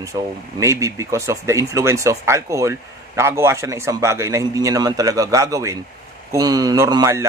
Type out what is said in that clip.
So maybe because of the influence of alcohol, nakagawa siya ng isang bagay na hindi niya naman talaga gagawin kung normal.